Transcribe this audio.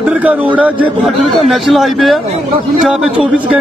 Border का road है, ये बॉर्डर का नेशनल हाईवे है, जहाँ पे 24 घंटे।